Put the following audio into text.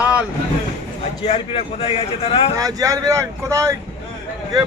আর জিআরপিরা কোথায় গেছে তারা? হ্যাঁ, জিআরপিরা কোথায়?